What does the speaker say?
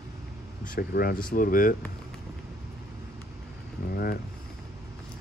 Shake it around just a little bit. All right.